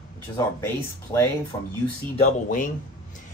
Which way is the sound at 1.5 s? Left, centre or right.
Left.